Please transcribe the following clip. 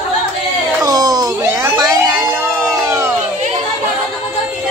Oh, panalo.